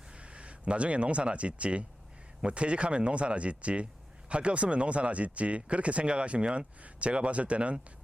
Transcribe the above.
나중에 농사나 짓지, 뭐 퇴직하면 농사나 짓지, 할 거 없으면 농사나 짓지, 그렇게 생각하시면 제가 봤을 때는.